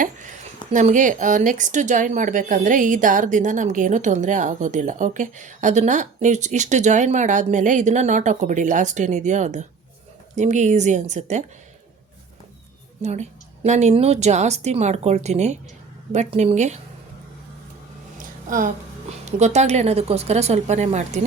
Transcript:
ನಮಗೆ next join ಮಾಡಬೇಕಂದ್ರೆ ಈ ದಾರದಿಂದ ನಮಗೇನು ತೊಂದರೆ ಆಗೋದಿಲ್ಲ. ಓಕೆ, ಅದನ್ನು ನೀವು ಇಷ್ಟು ಜಾಯಿನ್ ಮಾಡಾದಮೇಲೆ ಇದನ್ನು ನಾಟ್ ಹಾಕ್ಕೊಬಿಡಿ. ಲಾಸ್ಟ್ ಏನಿದೆಯೋ ಅದು ನಿಮಗೆ ಈಸಿ ಅನಿಸುತ್ತೆ. ನೋಡಿ, ನಾನು ಇನ್ನೂ ಜಾಸ್ತಿ ಮಾಡ್ಕೊಳ್ತೀನಿ, ಬಟ್ ನಿಮಗೆ ಗೊತ್ತಾಗಲಿ ಅನ್ನೋದಕ್ಕೋಸ್ಕರ ಸ್ವಲ್ಪನೇ ಮಾಡ್ತೀನಿ.